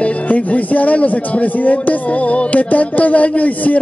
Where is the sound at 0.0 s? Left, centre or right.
Left.